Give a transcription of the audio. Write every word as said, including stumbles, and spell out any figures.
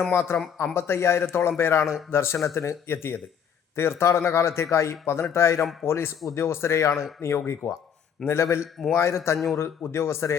മാത്രം അമ്പത്തയ്യായിരത്തോളം പേരാണ് ദർശനത്തിന് എത്തിയത്. തീർത്ഥാടന കാലത്തേക്കായി പതിനെട്ടായിരം പോലീസ് ഉദ്യോഗസ്ഥരെയാണ് നിയോഗിക്കുക. നിലവിൽ മൂവായിരത്തഞ്ഞൂറ് ഉദ്യോഗസ്ഥരെ.